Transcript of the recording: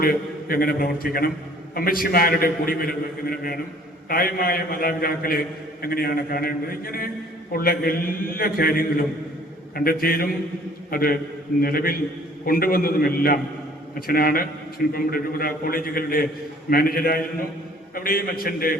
എങ്ങനെ പ്രവർത്തിക്കണം, അമ്മച്ചിമാരുടെ കൂടിവരവ് എങ്ങനെ വേണം, പ്രായമായ മാതാപിതാക്കളെ എങ്ങനെയാണ് കാണേണ്ടത്, ഇങ്ങനെ ഉള്ള എല്ലാ കാര്യങ്ങളും കണ്ടെത്തിയതും അത് നിലവിൽ കൊണ്ടുവന്നതുമെല്ലാം അച്ഛനാണ്. അച്ഛൻ കൊമ്പ് രൂപത കോളേജുകളുടെ മാനേജരായിരുന്നു. അവിടെയും അച്ഛന്റെ